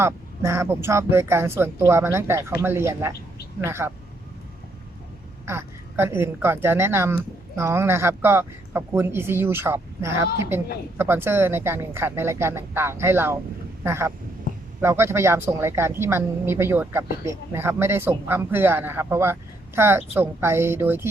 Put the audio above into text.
นะครับผมชอบโดยการส่วนตัวมาตั้งแต่เขามาเรียนแล้วนะครับ อ่ะก่อนอื่นก่อนจะแนะนำน้องนะครับ ก็ขอบคุณ ECU Shop นะครับ ที่เป็นสปอนเซอร์ในการแข่งขันในรายการต่างๆ ให้เรานะครับ เราก็จะพยายามส่งรายการที่มันมีประโยชน์กับเด็กๆนะครับ ไม่ได้ส่งพร่ำเพรื่อนะครับ เพราะว่าถ้าส่งไปโดยที่